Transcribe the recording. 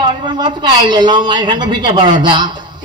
पण वाच काय आणलेलं माझ्या संग भीत्या पडता.